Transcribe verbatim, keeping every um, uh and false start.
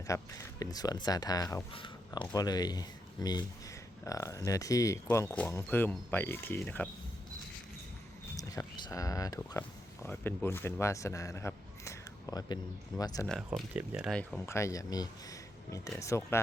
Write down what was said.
นะครับ เป็นสวนสาธาเขาเขาก็เลยมี เอ่อเนื้อที่กว้างขวางเพิ่มไปอีกทีนะครับ นะครับ สาธุครับ ขอให้เป็นบุญเป็นวาสนานะครับ ขอให้เป็นบุญวาสนาความเจ็บอย่าได้ความไข้อย่ามี มีแต่โชคลาภ